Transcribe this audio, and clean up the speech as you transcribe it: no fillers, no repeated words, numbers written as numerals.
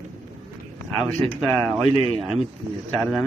आवश्यकता अहिले हामी चारजना।